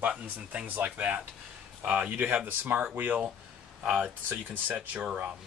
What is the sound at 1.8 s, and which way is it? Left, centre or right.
Speech, centre.